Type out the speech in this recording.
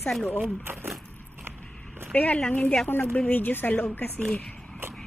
Sa loob. Kaya lang, hindi ako nagbibideo sa loob kasi.